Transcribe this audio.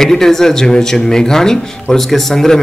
Editor is Jhaverchand Meghani और उसके संग्रह में।